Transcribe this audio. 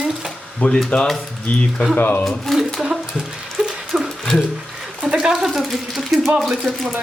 Болітас ді какао. А така що тут? Тут такий бабличок маленький.